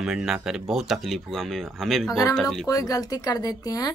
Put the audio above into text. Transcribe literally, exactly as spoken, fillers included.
Comment ना करे। बहुत तकलीफ हुआ हमें, हमें भी बहुत अगर हम लोग कोई तकलीफ हुआ। गलती कर देते हैं।